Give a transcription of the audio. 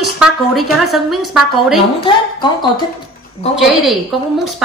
Sparkle đi, cho nó sân miếng sparkle đi. Không thích, con còn thích. Con JD, con có muốn.